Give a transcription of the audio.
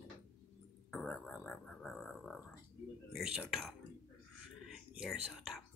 You're so tough. You're so tough.